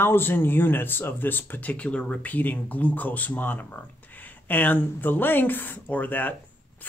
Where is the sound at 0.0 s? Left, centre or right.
Left.